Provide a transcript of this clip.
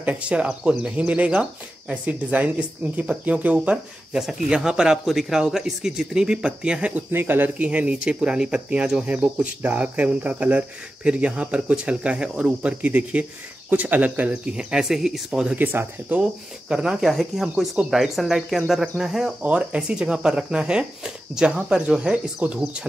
Texture आपको नहीं मिलेगा, ऐसी डिज़ाइन इनकी पत्तियों के ऊपर, जैसा कि यहाँ पर आपको दिख रहा होगा। इसकी जितनी भी पत्तियां हैं उतने कलर की हैं। नीचे पुरानी पत्तियां जो हैं वो कुछ डार्क है उनका कलर, फिर यहाँ पर कुछ हल्का है और ऊपर की देखिए कुछ अलग कलर की हैं। ऐसे ही इस पौधे के साथ है। तो करना क्या है कि हमको इसको ब्राइट सनलाइट के अंदर रखना है और ऐसी जगह पर रखना है जहाँ पर जो है इसको धूप